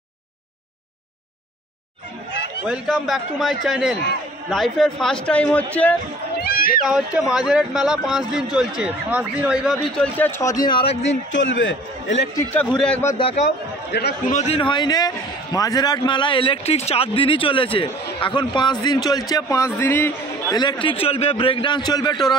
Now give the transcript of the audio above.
Welcome back to my channel. লাইফের first time হচ্ছে, যেটা হচ্ছে মাঝেরহাট মেলা 5 দিন চলছে, 5 দিন ওইভাবেই চলছে, 6 দিন আর একদিন চলবে। ইলেকট্রিকটা ঘুরে একবার দেখাও, যেটা কোনো দিন হয়নি। মাঝেরহাট মেলা ইলেকট্রিক 4 দিনই চলেছে, এখন 5 দিন চলছে, 5 দিনই ইলেকট্রিক চলবে, ব্রেক ডান্স চলবে, টোরা।